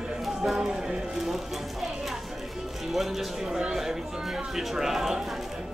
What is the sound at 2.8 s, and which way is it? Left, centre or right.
Speech, centre.